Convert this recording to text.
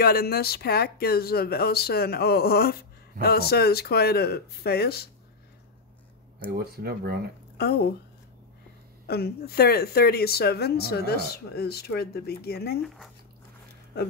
Got in this pack is of Elsa and Olaf. Elsa is quite a face. Hey, what's the number on it? Oh. 37, so this is toward the beginning of